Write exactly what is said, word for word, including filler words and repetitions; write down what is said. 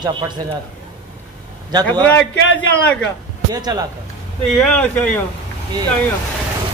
जा फट से जा जा तू। एकरा के चला का? के चला कर? तो ये सही। के? सही।